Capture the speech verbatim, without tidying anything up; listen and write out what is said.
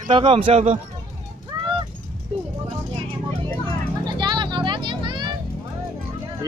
Telkomsel tuh. Masa jalan orangnya mah.